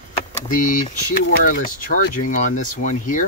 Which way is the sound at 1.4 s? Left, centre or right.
Left.